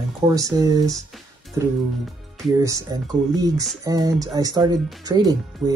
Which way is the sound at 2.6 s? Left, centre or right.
Centre.